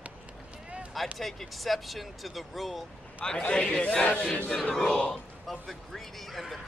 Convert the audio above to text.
I take exception to the rule. I take exception to the rule of the greedy and the